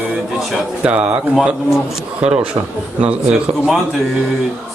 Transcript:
Дівчат. Так, Командному. Хороша. Це команди.